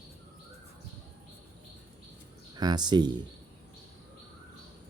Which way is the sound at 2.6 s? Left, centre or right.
Centre.